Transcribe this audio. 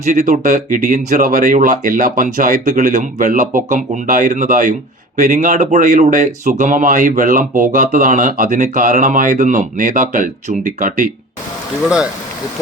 തൊട്ട് ഇടിയഞ്ചിറ വരെയുള്ള എല്ലാ പഞ്ചായത്തുകളിലും വെള്ളപ്പൊക്കം ഉണ്ടായിരുന്നതായും പെരിങ്ങാട് പുഴയിലൂടെ സുഗമമായി വെള്ളം പോകാത്തതാണ് അതിന് കാരണമായതെന്നും നേതാക്കൾ ചൂണ്ടിക്കാട്ടി. ഇവിടെ.